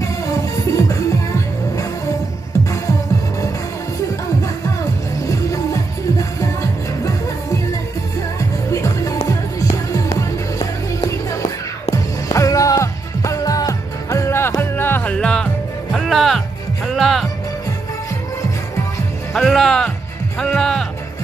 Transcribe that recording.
Sing it with me now. 2010, we love to the floor. Rock we like a tour. We open new doors and show new wonders. Children keep up. 한라 한라 한라 한라 한라 한라 한라 한라 한라.